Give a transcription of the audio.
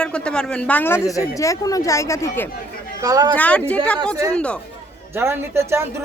করতে পারবেন বাংলাদেশের যে কোনো জায়গা থেকে, যার যেটা পছন্দ। যারা নিতে চান।